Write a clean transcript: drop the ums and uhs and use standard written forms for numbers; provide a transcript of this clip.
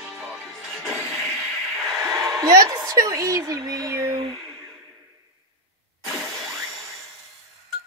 Yeah, this is too easy, Ryu.